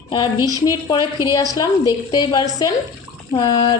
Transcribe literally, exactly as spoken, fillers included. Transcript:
বিশ মিনিট পরে ফিরে আসলাম, দেখতেই পারছেন।